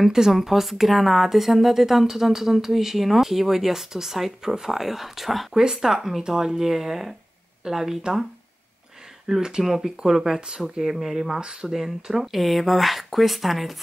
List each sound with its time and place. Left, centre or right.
0.0 s speech: centre
9.4 s speech: centre
11.3 s speech: centre
11.7 s speech: centre